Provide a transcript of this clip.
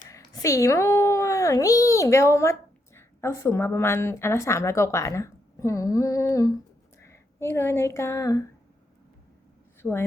สีม่วง นี่เบลมัด เราสุ่มมาประมาณอันละ300กว่าๆนะ นี่เลยนาฬิกา สวย